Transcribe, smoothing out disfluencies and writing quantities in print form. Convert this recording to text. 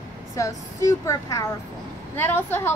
So super powerful. And that also helps.